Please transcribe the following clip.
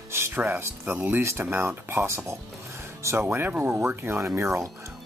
Stressed the least amount possible. So whenever we're working on a mural,